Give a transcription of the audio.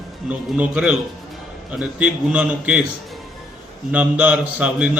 ગુનો કરેલો અને તે ગુનાનો કેસ નામદાર સાવલીના.